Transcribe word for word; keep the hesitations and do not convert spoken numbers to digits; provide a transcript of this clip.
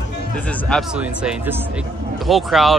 This is absolutely insane. Just it, the whole crowd.